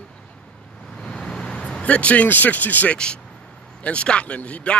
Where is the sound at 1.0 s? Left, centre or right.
Centre; by 2.9 s left.